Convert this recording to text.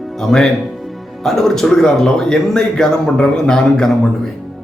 ஆமென். ஆண்டவர் சொல்லுகிறார் அல்லவா, என்னை கனம் பண்றவங்களை நானும் கனம் பண்ணுவேன்.